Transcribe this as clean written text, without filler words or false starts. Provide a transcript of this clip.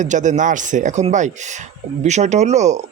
যাদের না আসছে। এখন ভাই বিষয়টা হলো,